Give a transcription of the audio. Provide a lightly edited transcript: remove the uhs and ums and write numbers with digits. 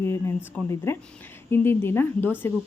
ನೆನೆಸ್ಕೊಂಡಿದ್ರೆ ಹಿಂದಿನ ದಿನ ದೋಸೆಗೂ.